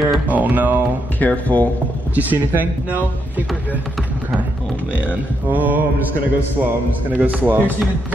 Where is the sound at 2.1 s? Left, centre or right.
Right.